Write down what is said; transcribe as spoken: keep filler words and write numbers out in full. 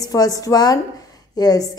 First one, yes.